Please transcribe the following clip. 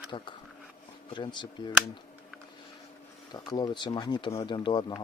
Так, в принципі, він так ловиться магнітами один до одного.